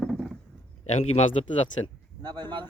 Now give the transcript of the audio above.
এখন কি মাছ ধরতে যাচ্ছেন? না ভাই, মাছ।